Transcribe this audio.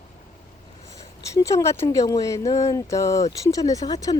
춘천 같은 경우에는 저 춘천에서 화천.